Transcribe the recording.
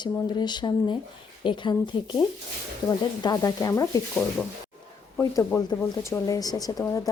মন্দিরের সামনে। এখান থেকে তোমাদের দাদাকে আমরা পিক করব। ওই তো বলতে বলতে চলে এসেছে তোমাদের।